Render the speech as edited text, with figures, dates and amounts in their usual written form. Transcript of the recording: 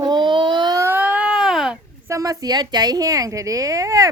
โอ้ สมาเสียใจแฮงแท้เด้